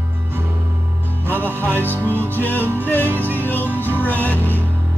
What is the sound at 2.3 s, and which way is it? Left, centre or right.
Music, left.